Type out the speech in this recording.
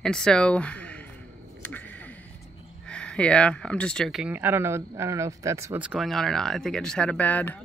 And so, yeah, I'm just joking. I don't know if that's what's going on or not. I think I just had a bad.